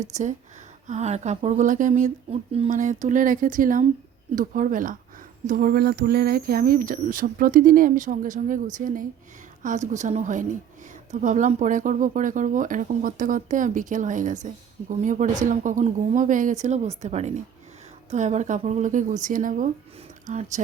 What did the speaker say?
দিচ্ছে। আর কাপড়গুলোকে আমি মানে তুলে রেখেছিলাম দুপুরবেলা তুলে রেখে আমি সব প্রতিদিনই আমি সঙ্গে সঙ্গে গুছিয়ে নেই, আজ গুছানো হয়নি। তো ভাবলাম পরে করব পরে করব, এরকম করতে করতে বিকেল হয়ে গেছে, ঘুমিয়ে পড়েছিলাম, কখন ঘুমও পেয়ে গেছিলো বুঝতে পারিনি। তো এবার কাপড়গুলোকে গুছিয়ে নেব। আর।